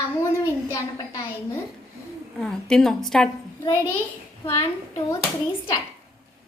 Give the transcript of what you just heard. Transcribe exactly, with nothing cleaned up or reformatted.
മൂന്ന് മിനിറ്റ് ആണ് ഇപ്പൊ ടൈം. ആ, തിന്നോ, start. Ready, one two three start.